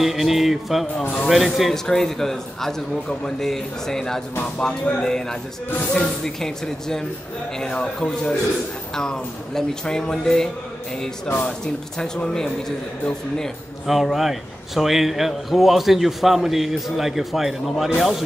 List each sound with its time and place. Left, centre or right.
0.0 s a man's voice: centre
13.8 s a man's voice: centre